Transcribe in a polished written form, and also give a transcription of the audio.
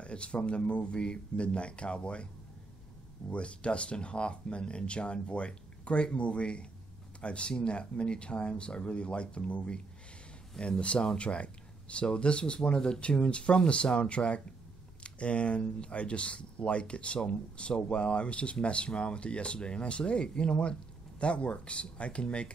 It's from the movie Midnight Cowboy with Dustin Hoffman and Jon Voight. Great movie. I've seen that many times. I really like the movie and the soundtrack. So this was one of the tunes from the soundtrack, and I just like it so well. I was just messing around with it yesterday, and I said, hey, you know what? That works. I can make